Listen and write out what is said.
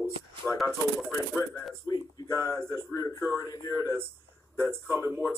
Like I told my friend Brett last week, you guys that's reoccurring in here, that's coming more.